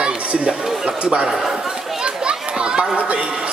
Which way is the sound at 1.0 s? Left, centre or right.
Right.